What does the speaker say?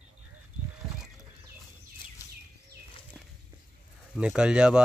निकल जा।